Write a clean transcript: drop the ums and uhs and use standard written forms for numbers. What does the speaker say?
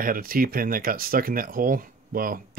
I had a T-pin that got stuck in that hole. Well,